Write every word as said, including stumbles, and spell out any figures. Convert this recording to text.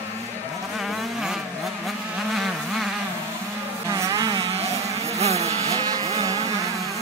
(no speech)